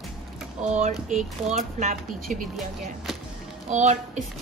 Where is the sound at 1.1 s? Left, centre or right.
Right.